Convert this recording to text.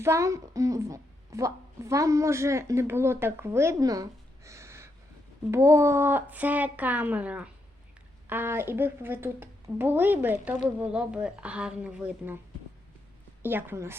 Вам може не було так видно, бо це камера. А і би ви тут були би, то би було б гарно видно, як воно.